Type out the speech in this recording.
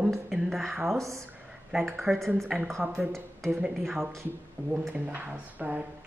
In the house, like curtains and carpet definitely help keep warmth in the house, but